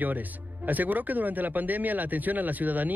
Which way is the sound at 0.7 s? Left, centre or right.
Right.